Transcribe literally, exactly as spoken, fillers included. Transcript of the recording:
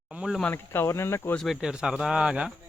తమ్ముళ్ళు మనకి కవర్ నిండా కోసి పెట్టారు సరదాగా.